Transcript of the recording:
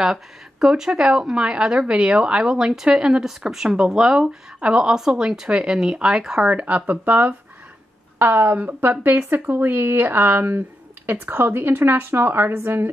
Go check out my other video. I will link to it in the description below. I will also link to it in the iCard up above. But basically, it's called the International Artisan